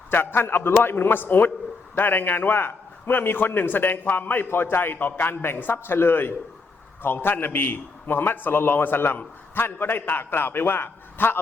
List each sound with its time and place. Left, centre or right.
0.1 s a man's voice: left